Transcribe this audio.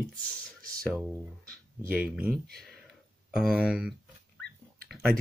So yay me. I